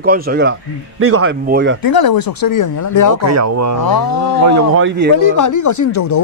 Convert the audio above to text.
乾水㗎啦。呢個係唔會嘅。點解你會熟悉呢樣嘢咧？你有一個屋企有啊，我哋用開呢啲嘢。喂，呢個係呢個先做到。